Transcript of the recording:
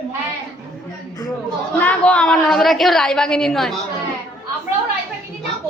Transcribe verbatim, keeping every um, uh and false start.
না গো, আমার ননদরা কেউ রায়বাগিনী নয়। আমরাও রায়বাগিনী।